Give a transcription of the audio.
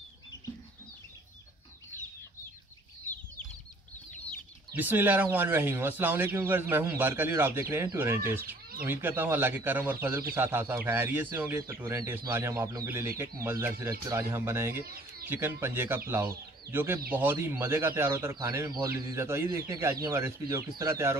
बिस्मिल्लाहिर्रहमानिर्रहीम। अस्सलाम वालेकुम व्यूअर्स, मैं हूं मुबारक अली और आप देख रहे हैं tour and test. उम्मीद करता हूं अल्लाह के करम और फजल के साथ आप सब खैरियत से होंगे। तो tour and test में आज हम आप लोगों के लिए लेके एक मज़ेदार सी रेसिपी आज हम बनाएंगे चिकन पंजे का पुलाव, जो कि बहुत ही मज़े का तैयार होता है और खाने में बहुत लजीज है। तो आइए देखते हैं कि आज की हमारी रेसिपी जो किस तरह तैयार।